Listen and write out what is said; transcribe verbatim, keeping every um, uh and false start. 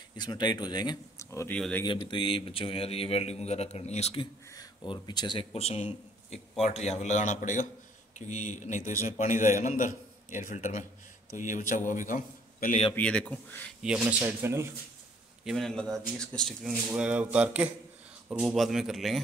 इसमें टाइट हो जाएंगे और ये हो जाएगी। अभी तो ये बच्चे हुए यार, ये वेल्डिंग वगैरह करनी है इसकी, और पीछे से एक पोर्शन एक पार्ट यहाँ पे लगाना पड़ेगा क्योंकि नहीं तो इसमें पानी जाएगा ना अंदर एयर फिल्टर में। तो ये बचा हुआ भी काम। पहले आप ये देखो, ये अपने साइड पैनल ये मैंने लगा दी, इसके स्टिकरिंग वगैरह उतार के, और वो बाद में कर लेंगे।